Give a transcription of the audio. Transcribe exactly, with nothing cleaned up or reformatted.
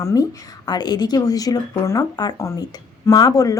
আমি, আর এদিকে বসেছিল প্রণব আর অমিত। মা বলল।